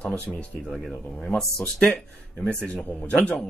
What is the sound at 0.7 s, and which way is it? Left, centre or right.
Speech, centre.